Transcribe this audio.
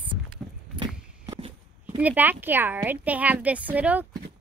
In the backyard, they have this little